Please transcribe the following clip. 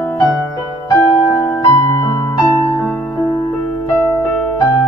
(no speech)